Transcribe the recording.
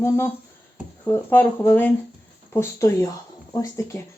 Воно пару хвилин постояло. Ось таке.